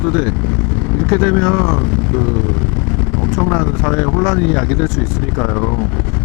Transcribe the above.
네, 이렇게 되면 그 엄청난 사회 혼란이 야기될 수 있으니까요.